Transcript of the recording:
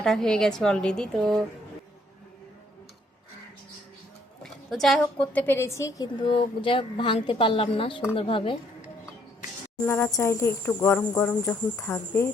কাটা হয়ে গেছে অলরেডি। তো তো যাই হোক করতে পেরেছি, কিন্তু যাই হোক ভাঙতে পারলাম না সুন্দরভাবে। আপনারা চাইলে একটু গরম গরম যখন থাকবে।